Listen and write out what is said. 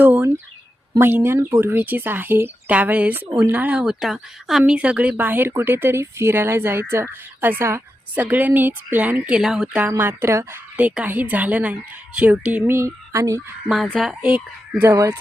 2 महिन्यांपूर्वीचीच आहे. त्यावेळेस उन्हाळा होता. आम्ही सगळे बाहेर कुठेतरी फिरायला जायचं असा सगळ्यांनीच प्लॅन केला होता. मात्र ते काही झालं नाही. शेवटी मी आणि माझा एक जवळचा.